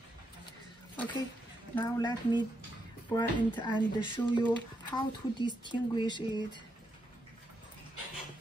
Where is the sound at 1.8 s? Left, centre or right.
Centre.